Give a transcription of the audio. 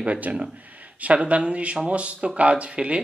জন্য। সারদানন্দজি সমস্ত কাজ ফেলে।